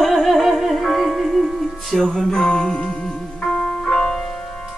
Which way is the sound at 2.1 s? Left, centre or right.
Centre.